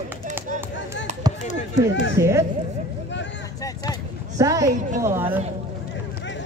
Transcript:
Prinsip. Side ball.